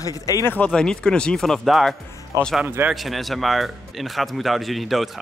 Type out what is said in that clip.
Eigenlijk het enige wat wij niet kunnen zien vanaf daar, als we aan het werk zijn en ze maar in de gaten moeten houden dat jullie niet doodgaan.